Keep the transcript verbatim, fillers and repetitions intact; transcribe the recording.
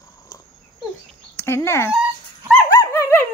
என்ன?